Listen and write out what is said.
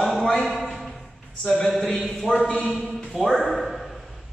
1.7344.